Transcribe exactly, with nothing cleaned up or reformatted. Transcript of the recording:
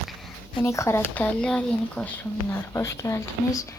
Yeni karakterler, yeni kostümler. Hoş geldiniz.